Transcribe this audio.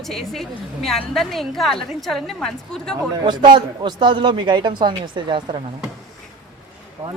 చేసి మీ అందరినీ ఇంకా అలరించాలని మనస్ఫూర్తిగా కోరుకుంటున్నాను. ఉస్తాద్లో మీకు ఐటమ్ సాంగ్ ఇస్తే చేస్తారా మేడం?